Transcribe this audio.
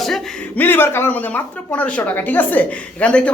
মিলিবার colour মধ্যে মাত্র 1500 টাকা, ঠিক আছে। এখানে দেখতে।